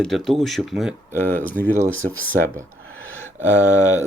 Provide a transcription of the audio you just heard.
Для того, щоб ми зневірилися в себе.